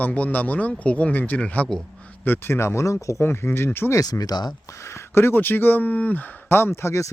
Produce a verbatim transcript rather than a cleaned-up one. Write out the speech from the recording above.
왕벚나무는 고공행진을 하고 느티나무는 고공행진 중에 있습니다. 그리고 지금 다음 타겟.